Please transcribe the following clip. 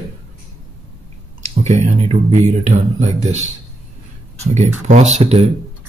Okay, and it would be returned like this. Okay, positive.